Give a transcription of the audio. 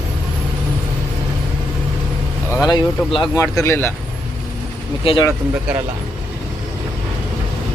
ಅವಾಗೆಲ್ಲ YouTube blog ಮಾಡ್ತಿರ್ಲಿಲ್ಲ, ಮೆಕ್ಕೆಜೋಳ ತುಂಬಬೇಕಾರಲ್ಲ.